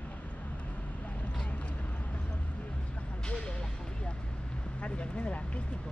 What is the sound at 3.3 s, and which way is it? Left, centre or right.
Vehicle, left.